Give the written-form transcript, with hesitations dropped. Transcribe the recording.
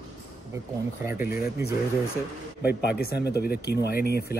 भाई कौन खराटे ले रहा है इतनी ज़ोर ज़ोर से? भाई पाकिस्तान में तो अभी तक कीनू आए नहीं है।